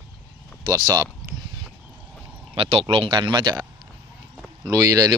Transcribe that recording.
ตรวจสอบ มาตกลงกันว่าจะลุยเลยหรือ